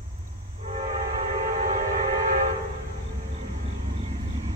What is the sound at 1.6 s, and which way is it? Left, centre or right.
Train, right.